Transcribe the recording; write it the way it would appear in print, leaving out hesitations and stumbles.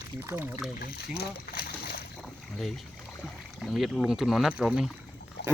ตีต้องหมดเลย จริงเหรอ เลย ยังเรียกลงทุนนอนนัดรอบนี้